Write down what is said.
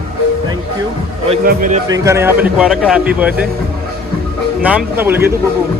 Thank you. और एक साथ मेरे प्रियंका ने यहाँ पे लिखवा रखा है हैप्पी बर्थडे। नाम कितना भूल गई तू? बुबू।